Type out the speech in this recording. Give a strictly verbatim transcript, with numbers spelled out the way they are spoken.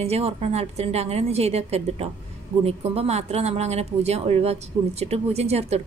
കുറക്കണം നാൽപ്പത്തിരണ്ട് അങ്ങനെയൊന്നും ചെയ്ത് വെക്കരുത് കേട്ടോ. ഗുണിക്കുമ്പോൾ മാത്രം നമ്മളങ്ങനെ പൂജ്യം ഒഴിവാക്കി ഗുണിച്ചിട്ട് പൂജ്യം ചേർത്ത് കൊടുക്കുക.